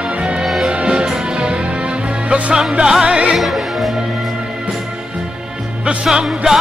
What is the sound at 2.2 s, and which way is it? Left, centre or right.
Music, right.